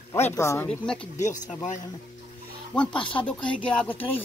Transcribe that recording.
Olha pra você ver como é que Deus trabalha, né? O ano passado eu carreguei água 3